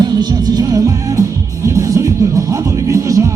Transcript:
Час мер, ніде за рікою, а то він лежав.